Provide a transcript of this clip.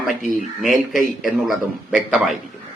കമ്മിറ്റിയിൽ മേൽക്കൈ എന്നുള്ളതും വ്യക്തമായിരിക്കുന്നു.